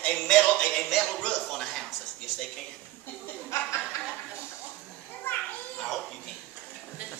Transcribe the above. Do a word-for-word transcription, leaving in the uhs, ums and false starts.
a metal, a, a metal roof on a house? I said, yes, they can. I hope you can.